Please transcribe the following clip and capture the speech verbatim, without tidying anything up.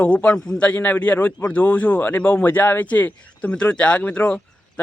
હું પણ ફૂમતાજીના વિડીયો રોજ પણ જોઉં છું અને બહુ મજા આવે છે. તો મિત્રો, ચાહક મિત્રો.